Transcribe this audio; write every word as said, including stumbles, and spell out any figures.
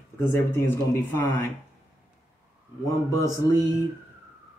because everything is gonna be fine. One bus leave.